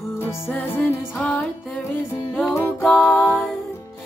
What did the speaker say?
Who says in his heart there is no God?